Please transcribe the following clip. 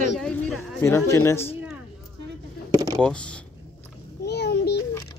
Mira quién es. Vos.